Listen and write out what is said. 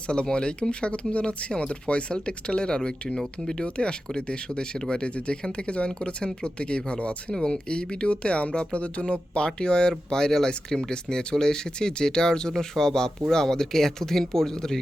আসসালামু আলাইকুম, স্বাগতম জানাচ্ছি আমাদের ফয়সাল টেক্সটাইলের আরও একটি নতুন ভিডিওতে। আশা করি দেশ ও দেশের বাইরে যে যেখান থেকে জয়েন করেছেন প্রত্যেকেই ভালো আছেন। এবং এই ভিডিওতে আমরা আপনাদের জন্য party wear viral ice cream dress নিয়ে চলে এসেছি, যেটার জন্য সব আপুরা আমাদেরকে এতদিন পর্যন্ত